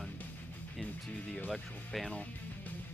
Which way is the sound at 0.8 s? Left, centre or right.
Left.